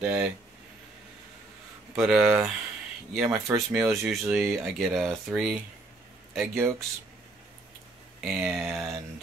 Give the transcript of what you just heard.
Day. But yeah, my first meal is usually I get 3 egg yolks and